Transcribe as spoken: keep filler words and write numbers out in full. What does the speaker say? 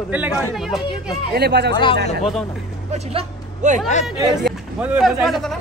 यसले बजाउँछ। बजाउन। ओइ।